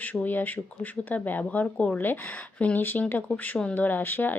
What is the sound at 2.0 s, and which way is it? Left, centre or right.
Speech, left.